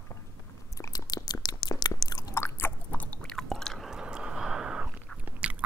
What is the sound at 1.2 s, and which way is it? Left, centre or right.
Chewing, left.